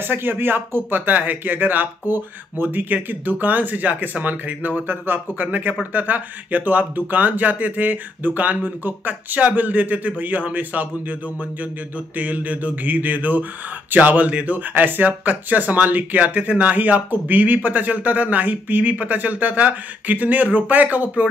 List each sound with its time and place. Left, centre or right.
0.0 s speech: right
5.5 s speech: right
12.2 s speech: right
14.7 s speech: right